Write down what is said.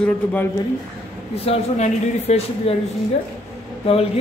02 ball bearing. This is also 90 degree phase shift we are using the bevel gear.